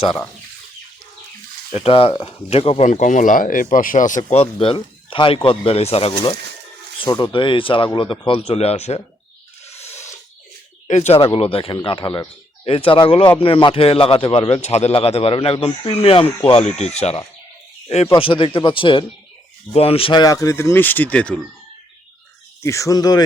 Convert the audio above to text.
চারা। এটা ডেকোপন কমলা। এই পাশে আছে কদবেল, থাই কদবেল। এই চারাগুলো ছোটতে এই চারাগুলোতে ফল চলে আসে। এই চারাগুলো দেখেন কাঁঠালের, এই চারাগুলো আপনি মাঠে লাগাতে পারবেন, ছাদে লাগাতে পারবেন, একদম প্রিমিয়াম কোয়ালিটির চারা। এই পাশে দেখতে পাচ্ছেন বনসাই আকৃতির মিষ্টি তেঁতুল, কি সুন্দর।